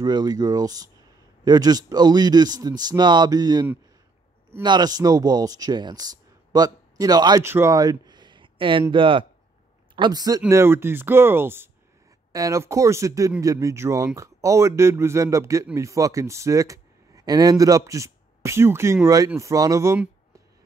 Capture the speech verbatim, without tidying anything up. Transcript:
Israeli girls. They're just elitist and snobby and not a snowball's chance. But, you know, I tried, and uh, I'm sitting there with these girls, and of course it didn't get me drunk. All it did was end up getting me fucking sick, and ended up just puking right in front of them.